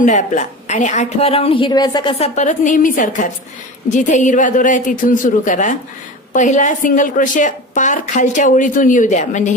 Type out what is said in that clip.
आहे आपला. आणि आठवा राऊंड हिरव्याचा कसा, परत नेहमीसारखाच जिथे हिरवा दोरा आहे तिथून सुरू करा. पहिला सिंगल क्रोशे पार खालच्या ओळीतून येऊ द्या, म्हणजे.